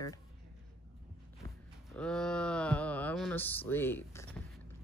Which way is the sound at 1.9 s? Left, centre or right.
Centre.